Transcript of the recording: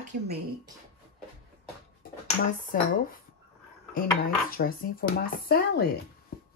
I can make myself a nice dressing for my salad.